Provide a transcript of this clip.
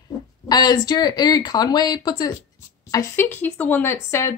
As Gerry Conway puts it, I think he's the one that said